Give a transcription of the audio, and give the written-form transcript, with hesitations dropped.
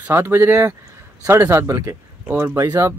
7 बज रहे हैं, 7:30 बल्कि। और भाई साहब।